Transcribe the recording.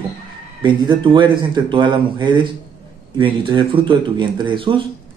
Bendita tú eres entre todas las mujeres y bendito es el fruto de tu vientre, Jesús.